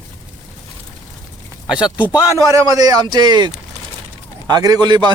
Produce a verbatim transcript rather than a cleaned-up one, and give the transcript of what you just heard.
अशा तुफान वाऱ्यामध्ये आमचे आगरी कोली.